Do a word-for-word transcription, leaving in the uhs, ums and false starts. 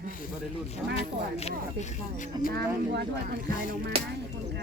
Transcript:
มาก่อน ตามวัวด้วยคนขายหน่อไม้คนขาย